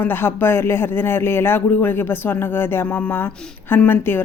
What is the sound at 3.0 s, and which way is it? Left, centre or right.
Speech, centre.